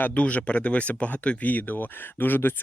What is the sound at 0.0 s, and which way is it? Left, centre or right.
Speech, left.